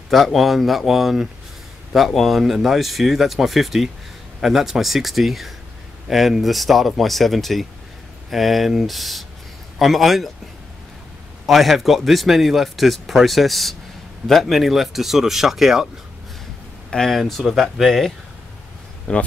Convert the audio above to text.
That one, that one, that one, and those few. That's my 50, and that's my 60, and the start of my 70. And I have got this many left to process, that many left to sort of shuck out, and sort of that there. And I